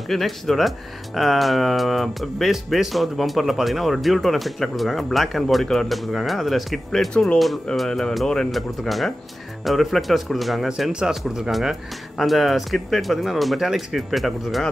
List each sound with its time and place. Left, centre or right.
0.1 s speech: centre
10.9 s speech: centre
12.2 s speech: centre